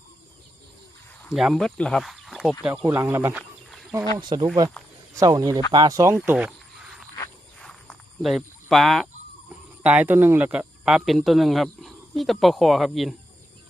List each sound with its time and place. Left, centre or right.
1.3 s speech: centre
2.8 s speech: centre
4.2 s speech: centre
6.1 s frog: centre
7.6 s a sound: centre
9.5 s speech: centre